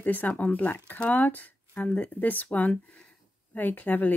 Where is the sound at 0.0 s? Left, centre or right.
Left.